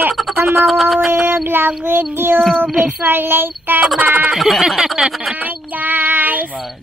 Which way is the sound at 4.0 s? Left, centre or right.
Right.